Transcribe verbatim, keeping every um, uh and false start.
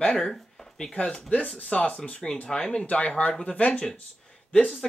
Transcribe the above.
Better, because this saw some screen time in Die Hard with a Vengeance. This is the